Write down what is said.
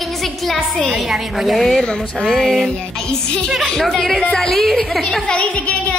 En clase. A ver, vamos a ver. Ay, ay, ay. Sí. No quieren salir. No quieren salir, se quieren quedar.